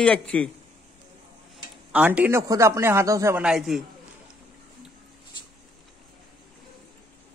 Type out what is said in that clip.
अच्छी। आंटी ने खुद अपने हाथों से बनाई थी।